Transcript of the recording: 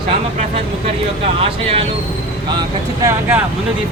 శ్యామప్రసాద్ ముఖర్జీ యొక్క ఆశయాలు ఖచ్చితంగా ముందు.